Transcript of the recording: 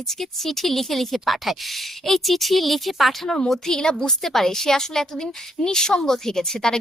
চিঠি লিখে লিখে পাঠায়। এই চিঠি লিখে পাঠানোর মধ্যে ইলা বুঝতে পারে সে আসলে এতদিন নিঃসঙ্গ থেকেছে। তার।